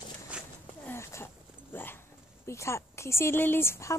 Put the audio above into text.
There. We can't. Can you see Lily's